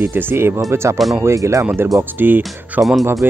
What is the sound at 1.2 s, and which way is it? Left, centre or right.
Speech, right.